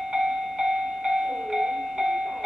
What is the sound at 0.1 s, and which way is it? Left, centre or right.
Train, right.